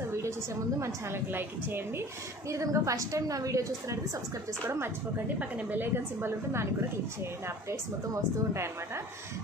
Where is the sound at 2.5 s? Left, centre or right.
Right.